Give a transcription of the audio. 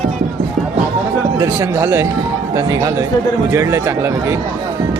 दर्शन झालंय, तर निघालोय. उजेडलंय चांगल्यापैकी.